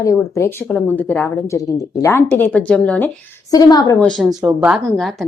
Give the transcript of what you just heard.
టాలీవుడ్ ప్రేక్షకుల ముందుకు రావడం జరిగింది. ఇలాంటి నేపథ్యంలోనే సినిమా ప్రమోషన్స్ లో భాగంగా తన